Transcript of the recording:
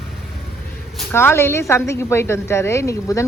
காலையிலேயே சந்தைக்கு போயிட்டு வந்துட்டாரு. இன்னைக்கு புதன்.